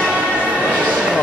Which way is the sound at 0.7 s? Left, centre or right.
Right.